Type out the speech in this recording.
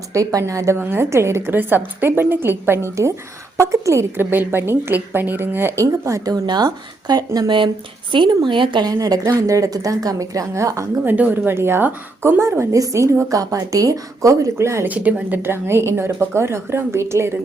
Subscribe பண்ணாதவங்க கீழே இருக்கிற சப்ஸ்கிரைப் பண்ணி கிளிக் பண்ணிவிட்டு பக்கத்தில் இருக்கிற பெல் பட்டனையும் கிளிக் பண்ணிடுங்க. இங்கே பார்த்தோன்னா நம்ம சீனு மாயா கல்யாணம் நடக்கிற அந்த இடத்த தான் காமிக்கிறாங்க. அங்கே வந்து ஒரு வழியாக குமார் வந்து சீனுவை காப்பாற்றி கோவிலுக்குள்ளே அழைச்சிட்டு வந்துடுறாங்க. இன்னொரு பக்கம் ரகுராம் வீட்டில் இருந்து.